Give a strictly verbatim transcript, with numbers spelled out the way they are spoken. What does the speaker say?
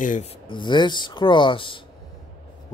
If this cross